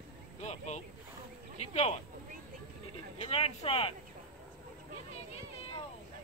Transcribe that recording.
Go up, Hope. Keep going. Get right in front. Get there, get there.